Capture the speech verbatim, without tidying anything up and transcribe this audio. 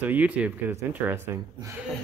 To YouTube, because it's interesting.